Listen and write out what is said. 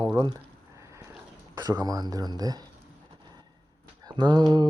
홀은 들어가면 안 되는데. No.